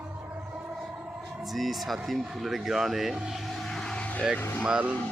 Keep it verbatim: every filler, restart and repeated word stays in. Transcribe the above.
জি ছাতিম ফুলের গ্রানে এক মাইল।